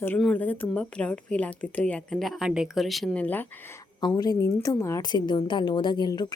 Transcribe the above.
ಅವರು ನೋಡಿದಾಗ ತುಂಬ ಪ್ರೌಡ್ ಫೀಲ್ ಆಗ್ತಿತ್ತು, ಯಾಕಂದರೆ ಆ ಡೆಕೋರೇಷನ್ ಎಲ್ಲ ಅವರೇ ನಿಂತು ಮಾಡಿಸಿದ್ದು ಅಂತ ಅಲ್ಲಿ ಹೋದಾಗ ಎಲ್ಲರೂ.